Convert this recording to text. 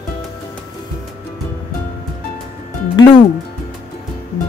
Glue.